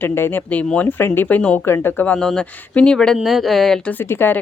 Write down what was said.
ഉണ്ടായിരുന്നു. അപ്പോൾ മോൻ ഫ്രണ്ടിൽ പോയി നോക്കുന്നുണ്ടൊക്കെ വന്നോന്ന്. പിന്നെ ഇവിടെ നിന്ന് ഇലക്ട്രിസിറ്റിക്കാരൊക്കെ.